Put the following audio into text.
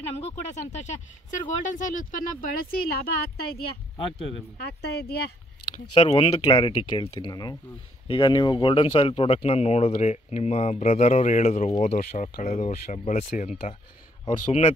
ನಮಗೂ ಕೂಡ ಸಂತೋಷ sir. Golden soil ಉತ್ಪನ್ನ ಬಳಸಿ ಲಾಭ ಆಗ್ತಾ ಇದೆಯಾ? ಆಗ್ತಾ ಇದೆ ಮೇಡಮ್. ಆಗ್ತಾ ಇದೆಯಾ? ಸರ್, ಒಂದು ಕ್ಲಾರಿಟಿ ಕೇಳ್ತೀನಿ ನಾನು. ಈಗ ನೀವು ಗೋಲ್ಡನ್ ಸಾಯಿಲ್ ಪ್ರಾಡಕ್ಟ್ನ ನೋಡಿದ್ರಿ, ನಿಮ್ಮ ಬ್ರದರ್ ಅವ್ರು ಹೇಳಿದ್ರು ಹೋದ ವರ್ಷ ಕಳೆದ ವರ್ಷ ಬಳಸಿ ಅಂತ, ಅವ್ರು ಸುಮ್ಮನೆ.